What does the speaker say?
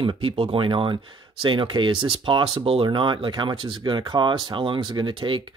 Of people going on saying, okay, is this possible or not? Like, how much is it going to cost? How long is it going to take?